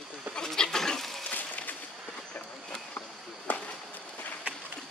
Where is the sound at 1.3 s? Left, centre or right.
Left.